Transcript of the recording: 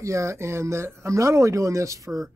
You and that I'm not only doing this for